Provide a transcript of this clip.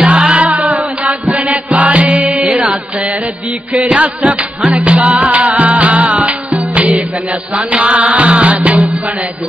तो नागण काले तेरा शहर दिख रहा सफन का, एक निशाना चौकण।